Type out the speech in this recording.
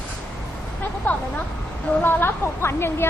ให้เขาตอบเลยเนาะหนูรอรับของขวัญอย่างเดียว